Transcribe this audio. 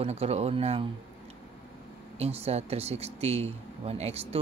Nagkaroon ng Insta360 One X2.